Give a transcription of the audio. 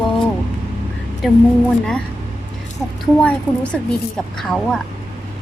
World The Moon นะ หกถ้วยคุณรู้สึกดีๆกับเขาอะ